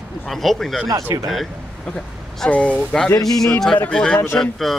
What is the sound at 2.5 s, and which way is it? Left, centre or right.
Speech, left.